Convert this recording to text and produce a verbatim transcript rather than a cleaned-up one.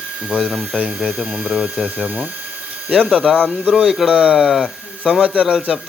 భోజనం టైంకి అయితే ముందర వచ్చేసాము. ఏం తాత, అందరూ ఇక్కడ సమాచారాలు చెప్తా.